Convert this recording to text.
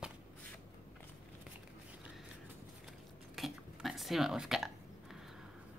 Okay, let's see what we've got.